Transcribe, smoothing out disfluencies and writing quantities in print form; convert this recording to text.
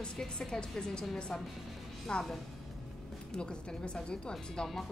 O que que você quer de presente de aniversário? Nada. Lucas, eu tenho aniversário de 18 anos, preciso dar alguma coisa.